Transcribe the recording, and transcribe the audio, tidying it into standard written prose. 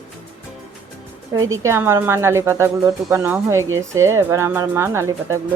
তো এইদিকে আমার মা নালি পাতাগুলো টুকানো হয়ে গেছে। এবার আমার মা নালি পাতাগুলো